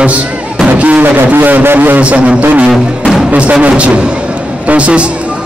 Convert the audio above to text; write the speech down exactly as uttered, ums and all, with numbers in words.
Aquí en la capilla del barrio de San Antonio esta noche. Entonces,